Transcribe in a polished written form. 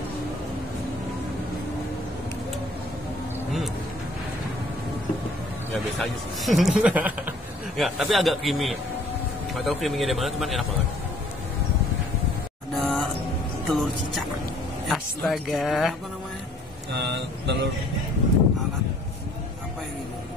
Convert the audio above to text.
Ya biasa aja sih. Ya, tapi agak creamy. Nggak tahu creamy-nya dari mana, cuman enak banget. Ada telur cicak. Astaga. Apa namanya? Telur alat apa ini?